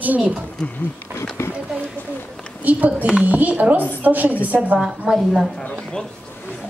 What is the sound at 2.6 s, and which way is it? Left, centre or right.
A woman's voice, right.